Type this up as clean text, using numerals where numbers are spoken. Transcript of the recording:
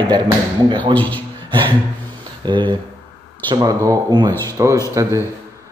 Spider-Man, mogę chodzić. Trzeba go umyć. To już wtedy.